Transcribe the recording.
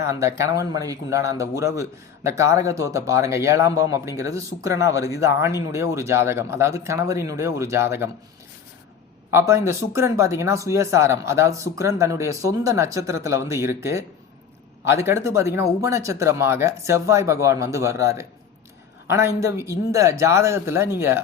அந்த கணவன் மனைவிக்கு உண்டான அந்த உறவு, அந்த காரகத்துவத்தை பாருங்க. ஏழாம் பாவம் அப்படிங்கிறது சுக்கிரனா வருது. இது ஆணினுடைய ஒரு ஜாதகம், அதாவது கணவரினுடைய ஒரு ஜாதகம். அப்ப இந்த சுக்கிரன் பார்த்தீங்கன்னா சுயசாரம், அதாவது சுக்கிரன் தன்னுடைய சொந்த நட்சத்திரத்துல வந்து இருக்கு. அதுக்கடுத்து பார்த்தீங்கன்னா உபநட்சத்திரமாக செவ்வாய் பகவான் வந்து வர்றாரு. ஆனா இந்த ஜாதகத்துல நீங்க